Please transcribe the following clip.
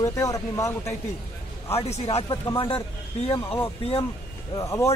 हुए थे और अपनी मांग उठाई थी। RDC Rajpath commander PM award.